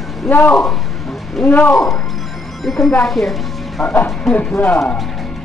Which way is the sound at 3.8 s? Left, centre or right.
Left.